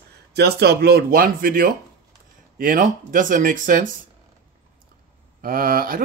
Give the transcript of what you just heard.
just to upload one video. You know, doesn't make sense. I don't.